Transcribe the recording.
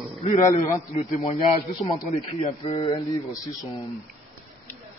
Lui, il rend le témoignage. Nous sommes en train d'écrire un peu un livre sur son.